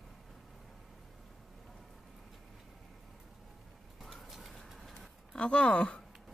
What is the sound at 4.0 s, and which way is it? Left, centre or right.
Bird, centre.